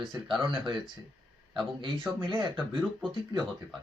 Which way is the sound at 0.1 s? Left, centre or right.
Centre.